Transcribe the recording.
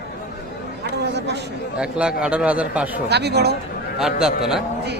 18,500। 1,18,500। দাবি বড়। 8 দাঁত তো না? জি।